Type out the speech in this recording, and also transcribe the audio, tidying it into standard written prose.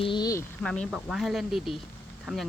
ๆมามีบอกว่าให้เล่นดีๆทำอย่าง